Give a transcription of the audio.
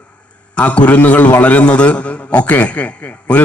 ആ കുരുന്നുകൾ വളരുന്നത് ഒക്കെ ഒരു